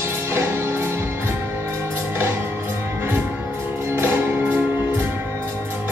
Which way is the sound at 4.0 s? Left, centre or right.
Right.